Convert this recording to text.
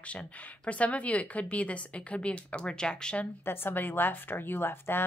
For some of you, it could be this, it could be a rejection that somebody left or you left them.